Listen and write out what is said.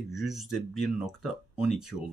%1.12 oldu.